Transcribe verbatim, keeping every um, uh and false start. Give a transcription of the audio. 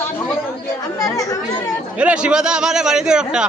এরে শিবাদা, আমারে বাড়িতে একটা।